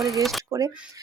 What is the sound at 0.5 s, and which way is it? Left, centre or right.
Speech, right.